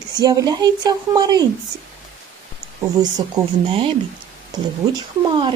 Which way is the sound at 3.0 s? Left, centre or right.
Centre.